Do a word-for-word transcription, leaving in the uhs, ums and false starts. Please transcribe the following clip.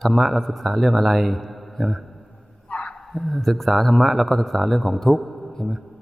ธรรมะเราศึกษาเรื่องอะไรใช่ไหม ศึกษาธรรมะเราก็ศึกษาเรื่องของทุกข์ใช่ไหม